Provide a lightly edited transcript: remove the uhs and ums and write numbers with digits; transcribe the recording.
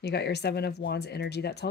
You got your Seven of Wands energy. That tells